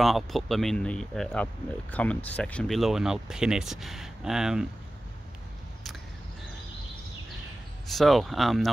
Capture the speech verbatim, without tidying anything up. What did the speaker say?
I'll put them in the uh, comment section below and I'll pin it. Um, so I'm now.